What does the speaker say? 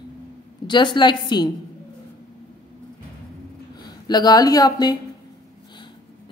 Just like seen. लगा लिया आपने।